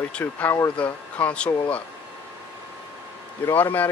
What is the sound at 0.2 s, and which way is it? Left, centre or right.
Speech, left.